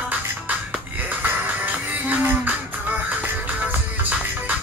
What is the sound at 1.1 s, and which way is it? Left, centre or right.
Music, right.